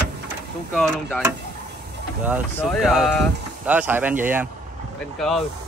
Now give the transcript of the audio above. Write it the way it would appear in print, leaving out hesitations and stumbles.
Số cơ luôn trời. Cơ, số cơ. Đó xài bên gì em? Bên cơ.